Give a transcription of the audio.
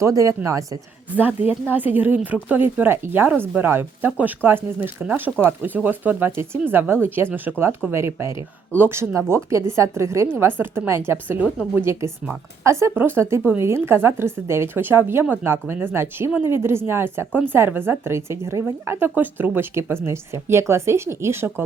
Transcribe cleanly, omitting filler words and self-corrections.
119. За 19 гривень фруктові пюре я розбираю. Також класні знижки на шоколад, усього 127 за величезну шоколадку Very Peri. Локшина вок 53 гривні в асортименті, абсолютно будь-який смак. А це просто типу мівінка за 39, хоча об'єм однаковий, не знаю, чим вони відрізняються. Консерви за 30 гривень, а також трубочки по знижці. Є класичні і шоколадні.